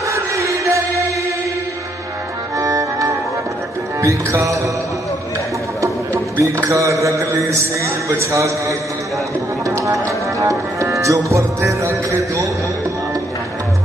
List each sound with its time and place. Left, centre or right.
0.1 s music: right
2.5 s music: right
4.0 s mantra: right
5.8 s music: right
6.7 s mantra: right
10.0 s music: right